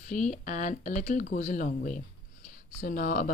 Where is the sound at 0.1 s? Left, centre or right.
Left.